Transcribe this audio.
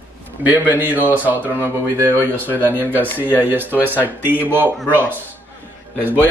Bienvenidos a otro nuevo video, yo soy Daniel García y esto es Activo Bros. Les voy